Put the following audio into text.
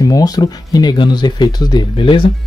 Monstro e negando os efeitos dele, beleza?